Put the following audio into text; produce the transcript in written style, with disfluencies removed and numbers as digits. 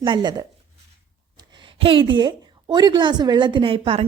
നല്ലത്. ഹെയ്തിയെ ഒരു ഗ്ലാസ് വെള്ളത്തിനായി.